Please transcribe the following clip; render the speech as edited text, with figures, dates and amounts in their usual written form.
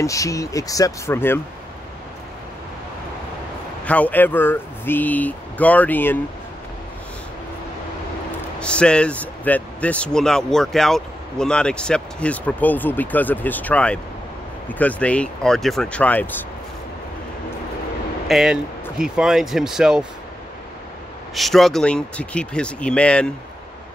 She accepts from him. However, the guardian says that this will not work out, will not accept his proposal because of his tribe, because they are different tribes. And he finds himself struggling to keep his iman.